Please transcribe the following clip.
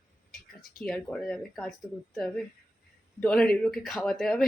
ঠিক আছে, কি আর করা যাবে, কাজ তো করতে হবে, ডলার ইউরোকে খাওয়াতে হবে।